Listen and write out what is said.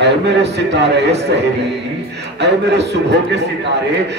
ऐ मेरे सितारे सहरी, ऐ मेरे सुबह के सितारे।